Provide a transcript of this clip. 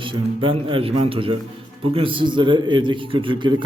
Ben Ercüment Hoca. Bugün sizlere evdeki kötülükleri